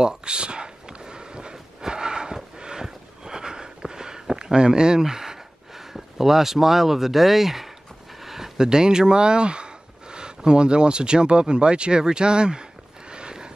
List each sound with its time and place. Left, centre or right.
0.0 s a sound: right
8.5 s speech: centre
13.1 s horse: right